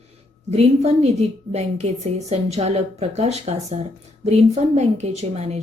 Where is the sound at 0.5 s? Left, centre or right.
Right.